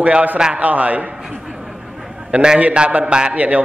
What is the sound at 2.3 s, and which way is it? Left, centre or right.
A man's voice, right.